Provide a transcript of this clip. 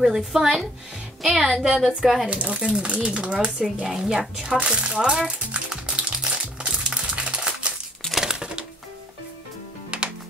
Really fun. And then let's go ahead and open the Grossery Gang Yak Chocolate Bar.